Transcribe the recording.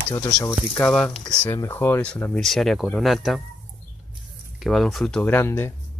Este otro jabuticaba que se ve mejor es una Myrciaria coronata, que va a dar un fruto grande.